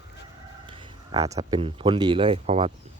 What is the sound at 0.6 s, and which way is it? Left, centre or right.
Speech, centre.